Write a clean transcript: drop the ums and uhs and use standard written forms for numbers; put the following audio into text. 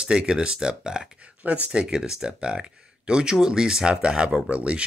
Take it a step back. Let's take it a step back. Don't you at least have to have a relationship?